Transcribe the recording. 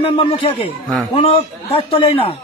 Member মুখিয়াকে কোনো দায়িত্ব নেই না।